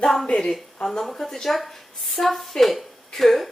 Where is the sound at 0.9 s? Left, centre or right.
Centre.